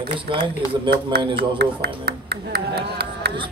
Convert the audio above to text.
This guy, he's a milkman, he's also a fireman. He's